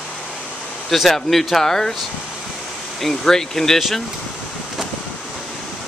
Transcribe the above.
Does have new tires in great condition.